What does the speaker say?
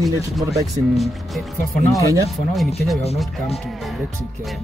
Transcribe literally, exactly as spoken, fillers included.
Electric motorbikes in Eh, For, for now, in Kenya? For now in Kenya, we have not come to the electric uh,